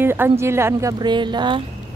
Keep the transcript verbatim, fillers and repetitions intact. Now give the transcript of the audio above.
Angela and Gabriela.